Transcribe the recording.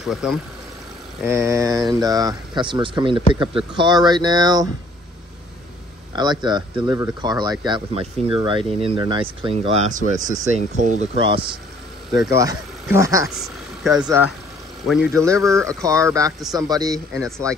With them. And customers coming to pick up their car right now. I like to deliver the car like that with my finger writing in their nice clean glass where it's just saying cold across their glass. Because when you deliver a car back to somebody and it's like